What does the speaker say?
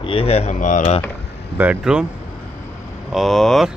ये है हमारा बेडरूम और।